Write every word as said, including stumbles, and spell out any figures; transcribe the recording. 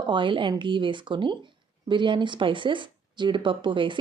Oil and గీ వేసుకొని biryani spices, జీడిపప్పు వేసి.